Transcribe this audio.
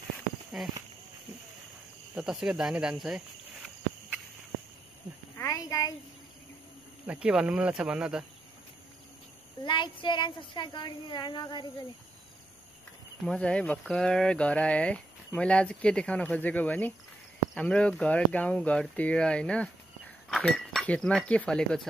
ए जतासुकै धानै धान छ है। Hi guys. ल के भन्नु मन लाग्छ भन्न त। Like, share and subscribe गरिदिनु नगरेकोले। म चाहिँ है भर्खर घर आएँ है। मैले आज के देखाउन खोजेको भने हाम्रो घर गाउँ घरतिर होइन खेतमा के फलेको छ।